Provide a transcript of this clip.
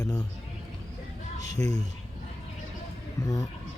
যেন সেই।